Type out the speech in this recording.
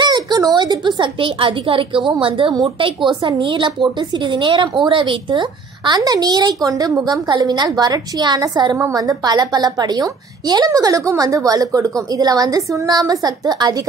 உடலுக்கு நோய் எதிர்ப்பு சக்தியை அதிகரிக்கவும் வந்து முட்டைக்கோசை நீரில் போட்டு சிறிது நேரம் ஊற வைத்து அந்த நீரை கொண்டு முகம் கழுவினால் வறட்சியான சருமம் வந்து பளபளப்படையும், எலும்புகளுக்கும் வந்து வலு கொடுக்கும். இதில் வந்து சுண்ணாம்பு சத்து அதிக.